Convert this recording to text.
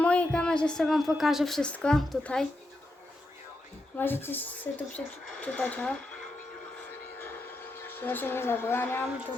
Mojej kamerze wam pokażę wszystko tutaj. Możecie sobie tu przeczytać, o. Proszę, nie zabraniam. Tu.